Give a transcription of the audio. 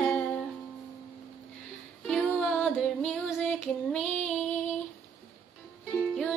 You are the music in me. You